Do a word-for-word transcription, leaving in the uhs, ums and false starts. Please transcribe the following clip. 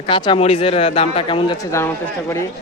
কাঁচা মরিচের দামটা কেমন যাচ্ছে জানানোর চেষ্টা করি।